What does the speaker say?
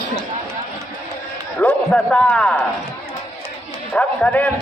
ลงซาซา ทำคะแนน